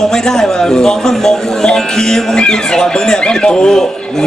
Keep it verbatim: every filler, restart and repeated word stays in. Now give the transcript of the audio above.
ไม่ได้ว่ะมองมันมองมองคีย์มึงดูคอร์ดมึงเนี่ยก็มอง มึง